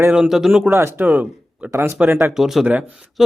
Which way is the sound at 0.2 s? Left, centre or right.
Centre.